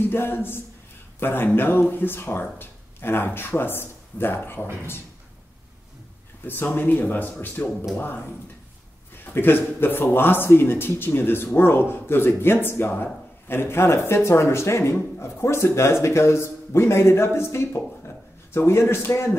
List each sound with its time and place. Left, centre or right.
0.1 s speech: left
6.4 s speech: left
9.2 s speech: left